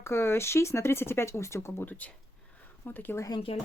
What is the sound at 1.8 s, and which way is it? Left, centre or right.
Speech, centre.